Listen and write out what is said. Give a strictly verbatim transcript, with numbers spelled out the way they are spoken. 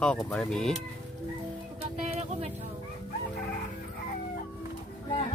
Kau kemarin mi.